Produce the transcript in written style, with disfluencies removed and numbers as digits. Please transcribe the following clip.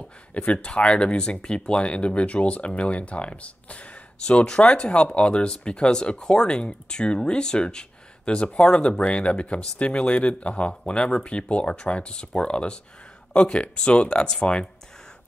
If you're tired of using people and individuals a million times. So try to help others because according to research, there's a part of the brain that becomes stimulated whenever people are trying to support others. Okay, so that's fine.